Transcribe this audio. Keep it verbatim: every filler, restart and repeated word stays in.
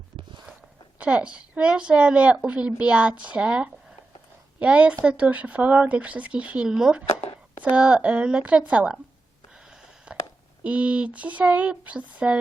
Cześć, wiem, że mnie uwielbiacie. Ja jestem tu szefową tych wszystkich filmów, co y, nakręcałam. I dzisiaj przedstawię.